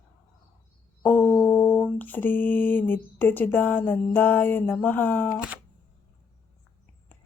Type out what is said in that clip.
ॐ श्री नित्यचिदानंदाय नमः.